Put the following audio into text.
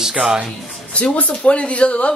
Sky. See, what's the point of these other levels?